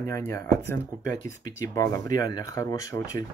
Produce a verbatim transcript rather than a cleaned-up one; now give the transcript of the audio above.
Няня оценку пять из пяти баллов. Реально хорошая очень.